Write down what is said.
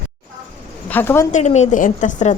భగవంతుడి మీద ఎంత శ్రద్ధ.